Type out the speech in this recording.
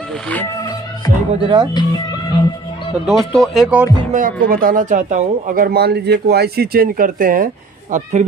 देखिए सही बज रहा है। तो दोस्तों एक और चीज़ मैं आपको बताना चाहता हूँ, अगर मान लीजिए कोई आईसी चेंज करते हैं और फिर।